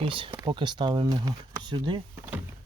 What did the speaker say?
Поки ставимо його сюди.